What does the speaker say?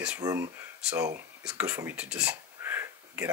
This room, so it's good for me to just get